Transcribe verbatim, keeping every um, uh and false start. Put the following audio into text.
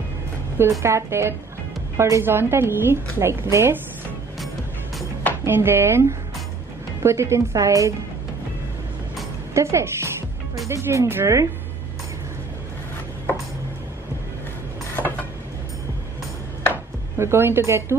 We'll cut it horizontally like this. And then put it inside the fish. For the ginger, we're going to get two.